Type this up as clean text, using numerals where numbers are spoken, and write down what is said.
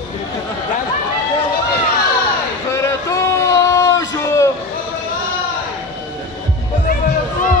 Varatojo! Varatojo!